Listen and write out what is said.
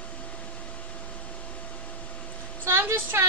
So I'm just trying